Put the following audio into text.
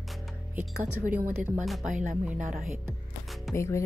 एकाच व्हिडिओमध्ये तुम्हाला पाहायला मिळणार आहेत. वेगवेगळ्या.